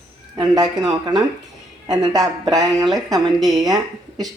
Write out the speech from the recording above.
ഉണ്ടാക്കി നോക്കണം. എന്നിട്ട് അഭിപ്രായങ്ങൾ കമൻറ്റ് ചെയ്യുക.